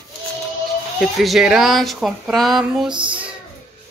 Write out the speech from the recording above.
Refrigerante, compramos.